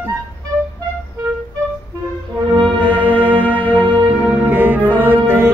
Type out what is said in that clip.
Che forte.